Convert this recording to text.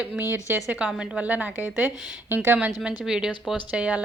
మీరు చేసే కామెంట్ వల్ల నాకైతే ఇంకా మంచి మంచి వీడియోస్ పోస్ట్ చేయాలి.